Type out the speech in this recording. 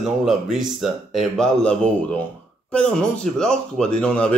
Non l'ha vista e va al lavoro, però non si preoccupa di non avere.